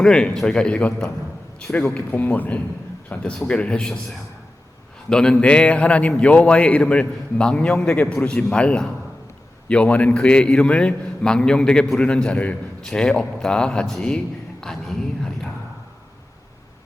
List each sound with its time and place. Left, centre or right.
0.0 s a man's voice: centre
5.0 s a man's voice: centre